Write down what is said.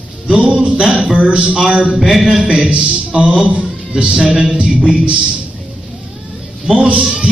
That verse are benefits of the 70 weeks. Most